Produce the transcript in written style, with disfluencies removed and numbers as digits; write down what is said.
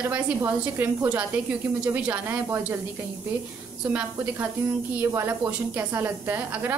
Otherwise ये बहुत अच्छे क्रिम्प हो जाते हैं, क्योंकि मुझे अभी जाना है बहुत जल्दी कहीं पे। सो मैं आपको दिखाती हूँ कि ये वाला पोर्शन कैसा लगता है। अगर आप